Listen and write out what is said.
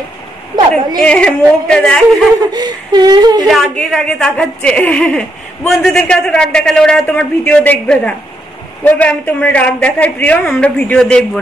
মুখটা দেখ, রাগে রাগে তাকাচ্ছে। বন্ধুদের কাছে রাগ দেখালে ওরা তোমার ভিডিও দেখবে না, বলবে আমি তোমরা রাগ দেখাই প্রিয়ম, আমরা ভিডিও দেখবো।